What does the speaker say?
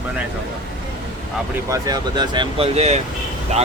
બનાવી શકો. આપણી પાસે આ બધા સેમ્પલ છે. તો આ.